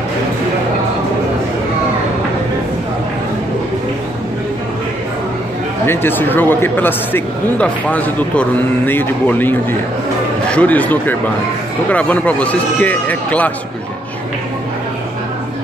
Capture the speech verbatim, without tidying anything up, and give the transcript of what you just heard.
Gente, esse jogo aqui é pela segunda fase do torneio de bolinho de Júri Snooker Bar. Tô gravando pra vocês porque é clássico, gente.